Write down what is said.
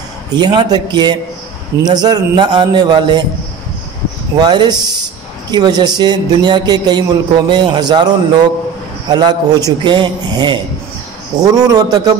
यहाँ तक कि नज़र न आने वाले वायरस की वजह से दुनिया के कई मुल्कों में हज़ारों लोग हलाक हो चुके हैं। गुरूर और तकब्बुर।